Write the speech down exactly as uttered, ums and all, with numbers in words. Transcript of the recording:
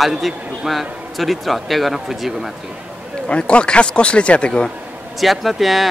राजनीतिक रूपमा चरित्र हत्या गर्न खोजिएको मात्रै। अनि क खास कसले च्यातेको? च्यात्न त्यहाँ।